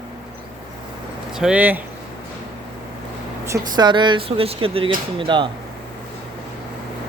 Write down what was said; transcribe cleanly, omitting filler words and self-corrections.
저의 축사를 소개시켜 드리겠습니다.